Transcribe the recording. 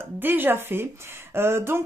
Déjà fait. Donc